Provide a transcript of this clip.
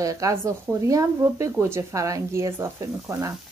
غذاخوری هم رب گوجه فرنگی اضافه می‌کنم.